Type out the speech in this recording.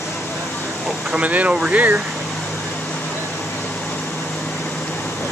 Oh, coming in over here.